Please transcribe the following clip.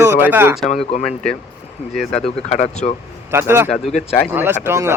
সবাই বলছে আমাকে কমেন্টে যে দাদুকে খাটাচ্ছ, দাদুকে চাইছি না খাটাতে।